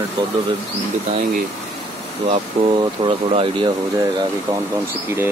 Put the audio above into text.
पौधों पे बिताएंगे तो आपको थोड़ा थोड़ा आइडिया हो जाएगा कि कौन कौन से कीड़े।